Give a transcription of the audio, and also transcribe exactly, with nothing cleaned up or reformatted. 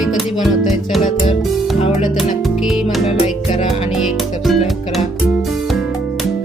कधी बनवताय? चला तर, आवडलं तर नक्की मला लाईक करा आणि एक सबस्क्राईब करा.